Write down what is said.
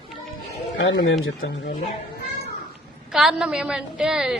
కారణం ఏం చెప్తాను వాళ్ళు? కారణం ఏమంటే.